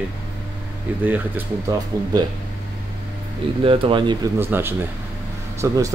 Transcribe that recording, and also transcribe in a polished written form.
И доехать из пункта А в пункт Б. И для этого они предназначены. С одной стороны,